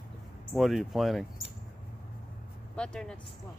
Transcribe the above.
What are you planting? Butternut squash.